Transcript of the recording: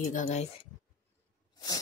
Guys.